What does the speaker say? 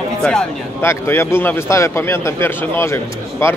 Oficjalnie. Tak, to ja był na wystawie, pamiętam pierwszy nożyk.